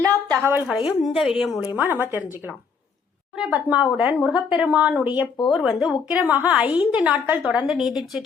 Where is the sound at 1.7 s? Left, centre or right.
Right.